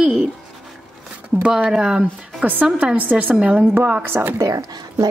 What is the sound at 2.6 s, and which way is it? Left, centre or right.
A woman's voice, right.